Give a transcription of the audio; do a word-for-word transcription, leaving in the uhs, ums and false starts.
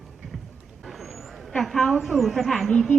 จะเข้าสู่สถานีที่